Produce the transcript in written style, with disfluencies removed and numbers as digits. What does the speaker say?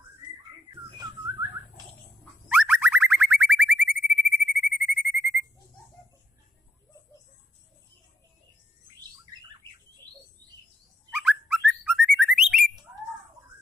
(no speech)